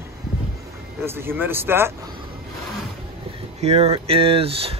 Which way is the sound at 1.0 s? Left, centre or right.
Centre.